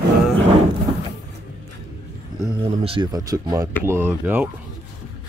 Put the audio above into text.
Let me see if I took my plug out.